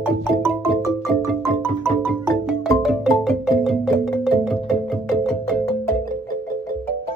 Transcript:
(no speech)